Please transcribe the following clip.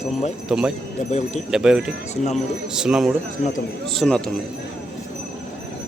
90 90 71 71 03 03 09. 09.